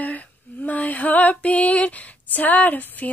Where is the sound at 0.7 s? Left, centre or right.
Left.